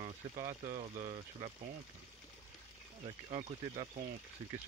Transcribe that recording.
Un séparateur sur la pompe, avec un côté de la pompe, c'est une question.